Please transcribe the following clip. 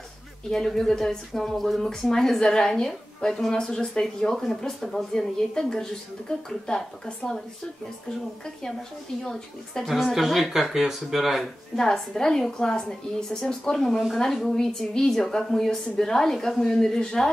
Я люблю готовиться к Новому году максимально заранее, поэтому у нас уже стоит елка, она просто обалденная. Я ей так горжусь, она такая крутая. Пока Слава рисует, я расскажу вам, как я обожаю эту елочку. И, кстати, расскажи, как ее собирали. Да, собирали ее классно. И совсем скоро на моем канале вы увидите видео, как мы ее собирали, как мы ее наряжали.